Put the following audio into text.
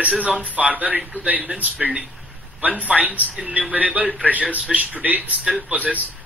On farther into the immense building, one finds innumerable treasures which today still possess